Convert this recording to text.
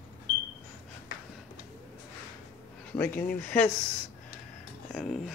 Making you hiss and.